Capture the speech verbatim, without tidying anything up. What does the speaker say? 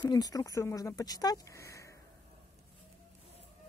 Инструкцию можно почитать.